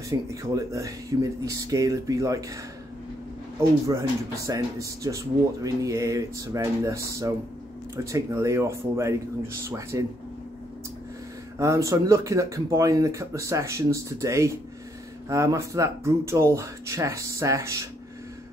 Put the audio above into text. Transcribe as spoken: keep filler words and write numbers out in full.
I think they call it the humidity scale. It'd be like over a hundred percent. It's just water in the air. It's horrendous. So I've taken the layer off already because I'm just sweating. Um, so I'm looking at combining a couple of sessions today. Um, after that brutal chest sesh,